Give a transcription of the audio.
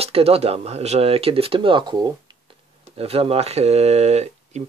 Dodam, że kiedy w tym roku w ramach